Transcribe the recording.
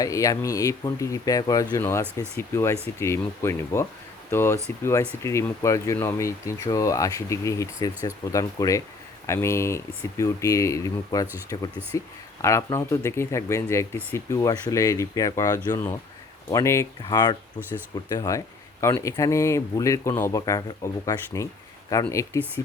আমি এই ফোনটি রিপেয়ার করার জন্য আজকে সিপিইউ আইসিটি রিমুভ করে নেব। তো CPU ICT remove করার জন্য আমি 380 ডিগ্রি হিট সেলসিয়াস প্রদান করে আমি সিপিইউটি রিমুভ করার চেষ্টা করতেছি। আর আপনারা হয়তো দেখেই থাকবেন যে একটি সিপিইউ আসলে রিপেয়ার করার জন্য অনেক হার্ড প্রসেস করতে হয়, কারণ এখানে ভুলের কোনো অবকাশ নেই। কারণ একটি